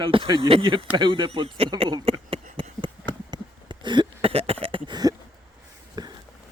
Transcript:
Wykształcenie, niepełne podstawowe.